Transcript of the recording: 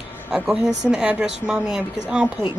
I go ahead and send the address for my man because I don't play.